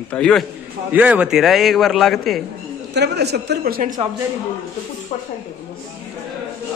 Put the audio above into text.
यो बतेरा एक बार लागते। तेरे पता है 70% सांप जहरीले तो कुछ परसेंट है।